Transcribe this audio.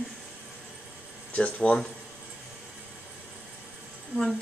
Just one? One.